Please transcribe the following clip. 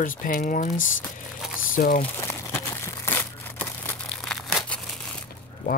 Penguins. So, wow.